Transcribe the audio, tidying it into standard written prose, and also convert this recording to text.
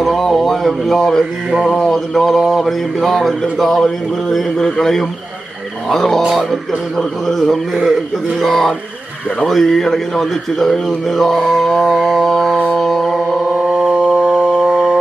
മാതാവായ പിതാവിനെയും മാതാവിന്റെ മാതാവിനെയും പിതാവിന്റെ പിതാവിനെയും ഗുരുവിനെയും ഗുരുക്കളെയും ആദരവായി ചെയ്താൻ ഗണപതി അടങ്ങിനെ വന്നിച്ചു തഴുതുന്നതാ.